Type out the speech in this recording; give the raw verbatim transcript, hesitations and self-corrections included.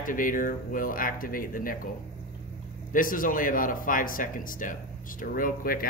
Activator will activate the nickel. This is only about a five second step, just a real quick.